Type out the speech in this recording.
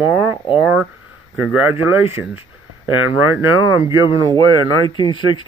Tomorrow, or congratulations. And right now I'm giving away a 1960.